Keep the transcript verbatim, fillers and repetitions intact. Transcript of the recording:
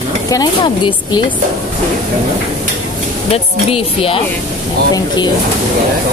Can I have this, please? That's beef, yeah? Yeah. Thank you.